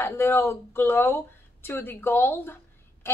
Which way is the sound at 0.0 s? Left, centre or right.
Left.